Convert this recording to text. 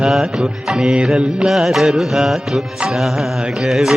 ಹಾಕು, ನೀರಲ್ಲಾದರೂ ಹಾಕು ರಾಘವೇ.